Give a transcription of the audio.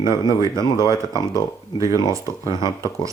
Не видно. Ну, давайте там до 90 ага, також.